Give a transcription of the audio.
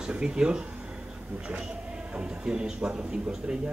Servicios, muchas habitaciones, 4 o 5 estrellas.